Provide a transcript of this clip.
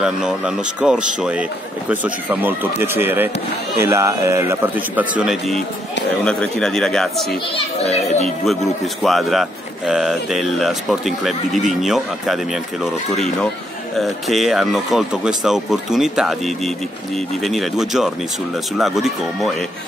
L'anno scorso e questo ci fa molto piacere, è la partecipazione di una trentina di ragazzi di due gruppi squadra del Sporting Club di Livigno, Academy anche loro Torino, che hanno colto questa opportunità di venire 2 giorni sul lago di Como e